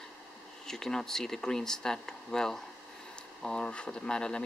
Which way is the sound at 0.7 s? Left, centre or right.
Centre.